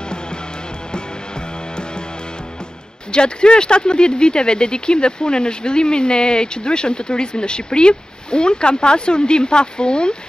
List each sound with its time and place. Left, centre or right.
0.9 s music: left
3.1 s speech: left